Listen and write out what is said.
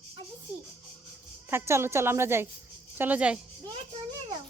থাক, চলো চলো আমরা যাই, চলো যাই। চলে যাও।